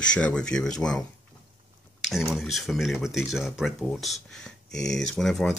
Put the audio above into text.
Share with you as well, anyone who's familiar with these breadboards, is whenever I